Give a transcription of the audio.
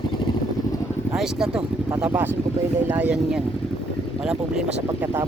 Ayos na to. Tatabasin ko pa yung laylayan yan. Walang problema sa pagtatabas.